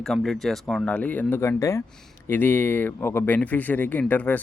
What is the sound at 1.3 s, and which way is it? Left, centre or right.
Speech, left.